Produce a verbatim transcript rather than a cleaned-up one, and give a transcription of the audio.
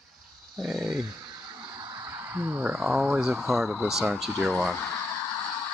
Hey, you are always a part of this, aren't you, dear one?